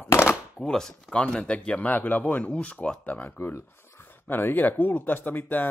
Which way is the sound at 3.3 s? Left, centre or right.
Left.